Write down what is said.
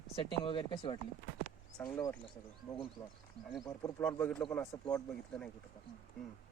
Setting वगैरे कशी वाटली? चांगलं वाटलं सगळं बघून प्लॉट. आम्ही भरपूर प्लॉट बघितलं, पण असं प्लॉट बघितलं नाही कुठं पण.